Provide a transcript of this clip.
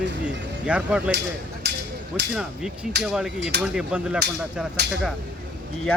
ఏర్పాట్లు అయితే వచ్చిన వీక్షించే వాళ్ళకి ఎటువంటి ఇబ్బంది లేకుండా చాలా చక్కగా ఈ.